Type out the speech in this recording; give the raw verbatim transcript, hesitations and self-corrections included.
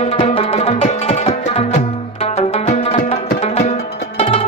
(no speech)